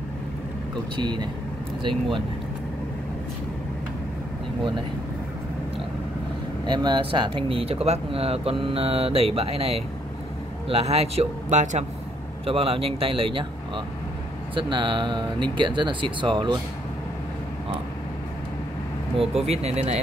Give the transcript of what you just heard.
Cầu chì này, dây nguồn này. Dây nguồn này. Em xả thanh lý cho các bác con đẩy bãi này là 2.300.000, cho bác nào nhanh tay lấy nhá. Đó. Rất là linh kiện, rất là xịn sò luôn. Đó. Mùa Covid này nên là em.